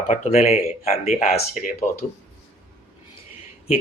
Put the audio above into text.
పట్టుదలే అంది ఆశ్చర్యపోతూ.